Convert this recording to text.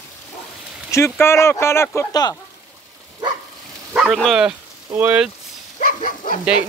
चुप करो, काला कुत्ता. We're in the woods, Dayton.